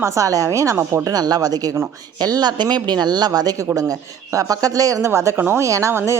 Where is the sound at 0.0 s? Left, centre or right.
Right.